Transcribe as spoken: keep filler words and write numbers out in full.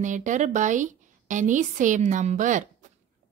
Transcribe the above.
By any same number.